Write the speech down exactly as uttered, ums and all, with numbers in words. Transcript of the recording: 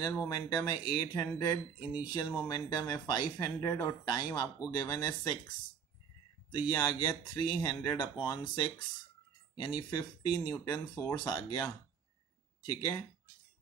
Momentum है eight hundred, initial momentum है five hundred और टाइम आपको गिवन है सिक्स, तो ये आ गया three hundred upon six, यानी fifty Newton force आ गया, ठीक है।